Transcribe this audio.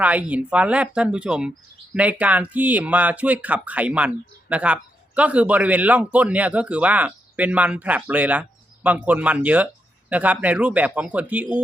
รายหินฟ้าแลบท่านผู้ชม ในการที่มาช่วยขับไขมันนะครับ ก็คือบริเวณร่องก้นเนี่ยก็คือว่าเป็นมันแผลบเลยละบางคนมันเยอะนะครับ ในรูปแบบของคนที่อ้